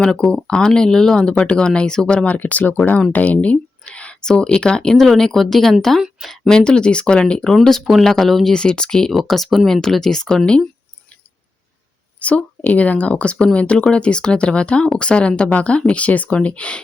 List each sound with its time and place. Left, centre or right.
0.0 s speech: centre
6.6 s speech: centre
8.5 s speech: centre
12.2 s speech: left